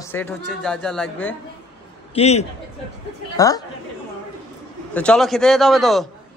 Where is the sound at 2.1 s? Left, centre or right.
Centre.